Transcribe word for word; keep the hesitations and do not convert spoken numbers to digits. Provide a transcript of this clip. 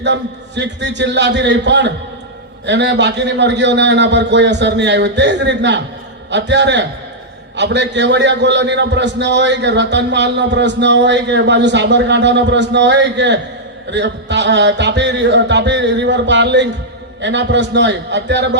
એકદમ ચીખતી ચિલ્લાતી રહી, પણ એને બાકીની મરઘીઓને એના પર કોઈ અસર નહીં આવી. તે જ રીતના અત્યારે આપણે કેવડિયા કોલોનીનો પ્રશ્ન હોય કે રતનમહાલનો પ્રશ્ન હોય કે એ બાજુ સાબરકાંઠાનો પ્રશ્ન હોય કે રી- તા- તાપી તાપી રિવર પારલિંક એના પ્રશ્ન હોય, અત્યારે.